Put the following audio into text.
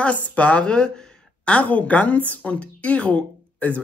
Unfassbare Arroganz und